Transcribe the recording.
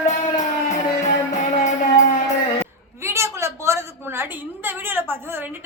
வீடியோக்குள்ள போறதுக்கு முன்னாடி இந்த வீடியோல பாத்தீங்கன்னா ரெண்டு.